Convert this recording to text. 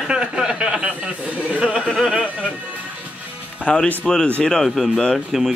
How'd he split his head open, bro? Can we